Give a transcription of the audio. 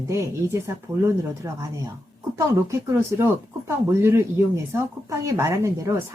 이제서 본론으로 들어가네요. 쿠팡 로켓그로스로 쿠팡 물류를 이용해서 쿠팡이 말하는 대로.